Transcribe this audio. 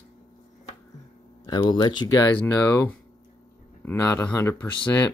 I will let you guys know. Not 100%,